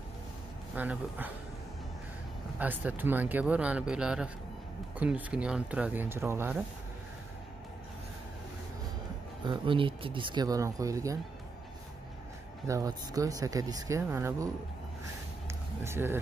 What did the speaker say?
Mana bu pastda tumanka bor, mana bulari kunduz kuni yonib turadigan chiroqlari. 17 diska balon qo'yilgan. Заводской saka diska. Mana bu.